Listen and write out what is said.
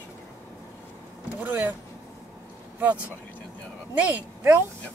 Hoe bedoel je? Wat? Dat mag je niet in. Ja, Nee, wel? Ja.